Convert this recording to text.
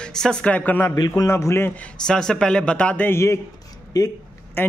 Subscribe करना बिल्कुल ना भूलें। सबसे पहले बता दें, ये एक।